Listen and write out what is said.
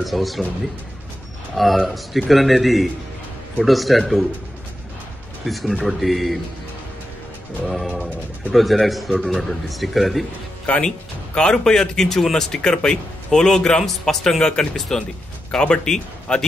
అవసరం ఉంది. ఆ స్టిక్కర్ అనేది ఫోటోస్టాట్ తీసుకున్నటువంటి ఫోటో జెరాక్స్ తోటి ఉన్నటువంటి స్టిక్కర్ అది. కానీ కారుపై అతికించి ఉన్న స్టిక్కర్పై హోలోగ్రామ్ స్పష్టంగా కనిపిస్తోంది. కాబట్టి అది